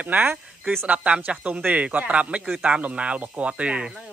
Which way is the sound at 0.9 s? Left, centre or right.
Right.